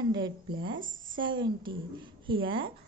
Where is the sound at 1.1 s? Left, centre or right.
Centre.